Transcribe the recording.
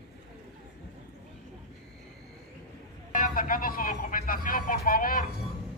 Vayan sacando su documentación, por favor.